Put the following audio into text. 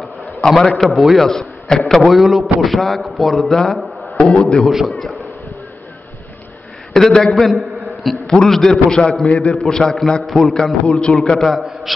আমার একটা বই আছে, একটা বই হলো পোশাক, পর্দা ও দেহসজ্জা। এতে দেখবেন পুরুষদের পোশাক, মেয়েদের পোশাক, নাক ফুল, কান ফুল, চুল কাটা।